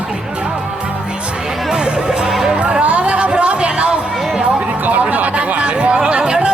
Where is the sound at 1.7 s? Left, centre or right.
Right.